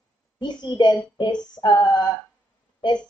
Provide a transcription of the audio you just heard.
Decedent is